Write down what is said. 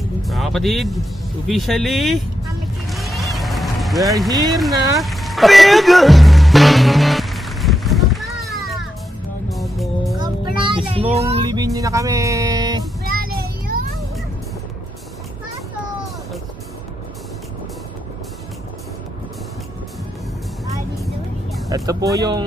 Mga kapatid, officially, we are here na. Feel good. Mismong libing niyo na kami. Ito po yung